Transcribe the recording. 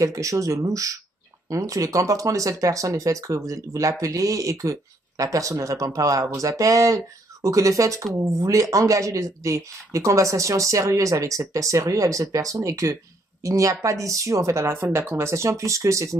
Quelque chose de louche, sur le comportement de cette personne, le fait que vous l'appelez et que la personne ne répond pas à vos appels, ou que le fait que vous voulez engager des conversations sérieuses avec cette personne et que il n'y a pas d'issue en fait à la fin de la conversation puisque c'est une